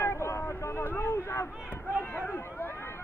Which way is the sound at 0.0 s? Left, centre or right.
Left.